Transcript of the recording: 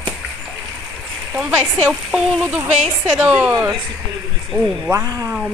Então vai ser o pulo do vencedor. Uau!